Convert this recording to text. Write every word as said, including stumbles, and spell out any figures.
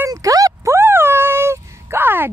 Good boy. Good.